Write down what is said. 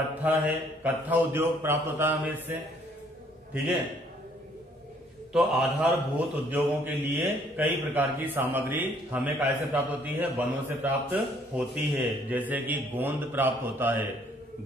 कत्था है, कत्था उद्योग प्राप्त होता है हमें इससे, ठीक है। तो आधारभूत उद्योगों के लिए कई प्रकार की सामग्री हमें कैसे प्राप्त होती है? वनों से प्राप्त होती है। जैसे कि गोंद प्राप्त होता है।